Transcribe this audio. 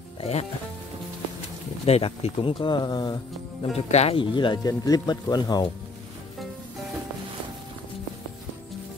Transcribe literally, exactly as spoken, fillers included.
Đẻ. Đây đặt thì cũng có năm sáu cái gì với lại trên clip mít của anh Hồ.